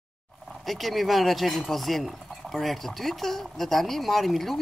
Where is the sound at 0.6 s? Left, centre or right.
Centre.